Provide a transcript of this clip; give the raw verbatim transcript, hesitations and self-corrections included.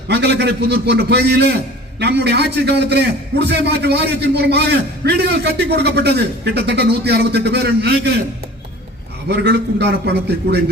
மங்களக்கரை புதூர் போன்ற பகுதியிலே நம்முடைய ஆட்சி காலத்திலே குடிசை மாற்று வாரியத்தின் மூலமாக வீடுகள் கட்டி கொடுக்கப்பட்டது. கிட்டத்தட்ட நூத்தி அறுபத்தி எட்டு பேர் என்று நினைக்கிறேன். அவர்களுக்கு உண்டான பணத்தை கூட.